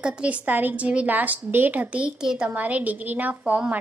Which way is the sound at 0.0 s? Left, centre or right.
Right.